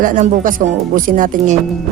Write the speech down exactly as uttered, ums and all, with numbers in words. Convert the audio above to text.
Wala nang bukas kung uubusin natin ngayon.